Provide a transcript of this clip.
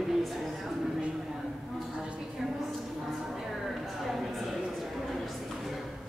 Just be careful.